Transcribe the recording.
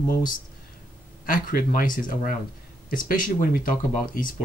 Most accurate mice around, especially when we talk about esports.